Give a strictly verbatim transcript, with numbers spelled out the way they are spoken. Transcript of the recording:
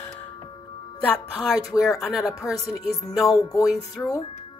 That part where another person is now going through.